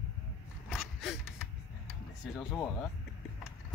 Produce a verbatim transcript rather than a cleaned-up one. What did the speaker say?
Dit is wel zwaar, hè?